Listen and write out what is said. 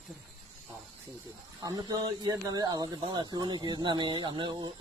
আমরা তো ইয়ের নামে আমাদের বাংলাদেশের অনেকের নামে আমরা।